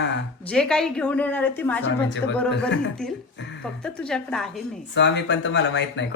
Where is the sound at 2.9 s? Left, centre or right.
Centre.